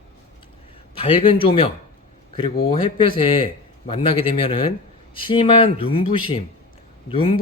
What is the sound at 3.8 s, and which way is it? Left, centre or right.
Speech, centre.